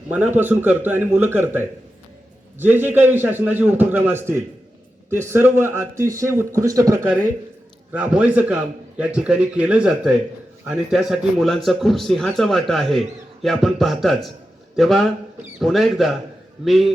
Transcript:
मनापासून करतोय आणि मुलं करतायत. जे जे काही शासनाचे उपक्रम असतील ते सर्व अतिशय उत्कृष्ट प्रकारे राबवायचं काम या ठिकाणी केलं जात आहे आणि त्यासाठी मुलांचा खूप सिंहाचा वाटा आहे हे आपण पाहताच. तेव्हा पुन्हा एकदा मी.